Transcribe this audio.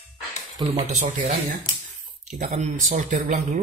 Belum ada solderannya. Kita akan solder ulang dulu.